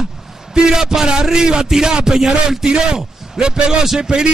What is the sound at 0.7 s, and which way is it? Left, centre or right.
A man's voice, right.